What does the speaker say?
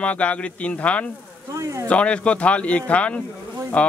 गाग्री 3 थान, चणेसको थाल 1 थान।